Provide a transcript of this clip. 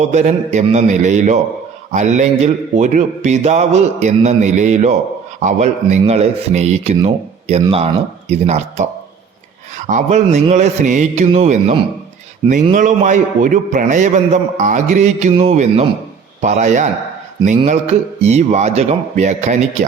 സഹോദരൻ എന്ന നിലയിലോ അല്ലെങ്കിൽ ഒരു പിതാവ് എന്ന നിലയിലോ അവൾ നിങ്ങളെ സ്നേഹിക്കുന്നു എന്നാണ് ഇതിനർത്ഥം. അവൾ നിങ്ങളെ സ്നേഹിക്കുന്നുവെന്നും നിങ്ങളുമായി ഒരു പ്രണയബന്ധം ആഗ്രഹിക്കുന്നുവെന്നും പറയാൻ നിങ്ങൾക്ക് ഈ വാചകം വ്യാഖ്യാനിക്കാം.